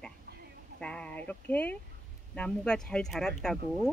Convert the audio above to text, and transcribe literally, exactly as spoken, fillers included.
자, 이렇게 나무가 잘 자랐다고.